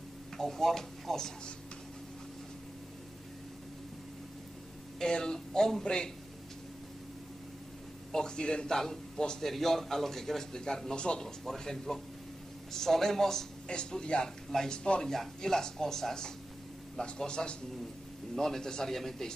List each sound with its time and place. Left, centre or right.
0.4 s a man's voice: centre
4.9 s a man's voice: centre
8.1 s a man's voice: centre
9.4 s a man's voice: centre
11.0 s speech: left
11.2 s a man's voice: centre
13.7 s speech: left
15.0 s a man's voice: centre